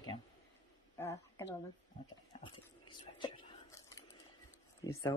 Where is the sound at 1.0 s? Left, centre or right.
Centre.